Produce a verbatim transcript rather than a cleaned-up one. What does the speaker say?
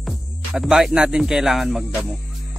At bakit natin kailangan magdamo?